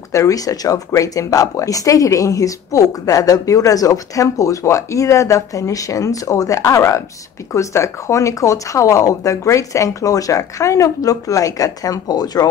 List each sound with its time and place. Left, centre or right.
0.1 s speech: left